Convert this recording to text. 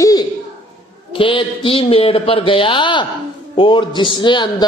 खेत की मेड़ पर गया और जिसने अंदर।